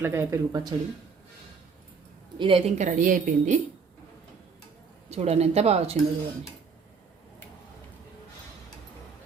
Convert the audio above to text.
పొట్లకాయ పెరుగు పచ్చడి ఇదైతే ఇంకా రెడీ అయిపోయింది. చూడండి ఎంత బాగా వచ్చిందో చూడండి.